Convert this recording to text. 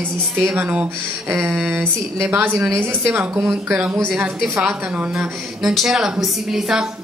Esistevano, sì, le basi non esistevano, comunque la musica artefatta non c'era la possibilità.